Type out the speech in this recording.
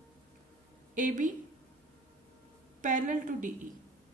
AB parallel to DE.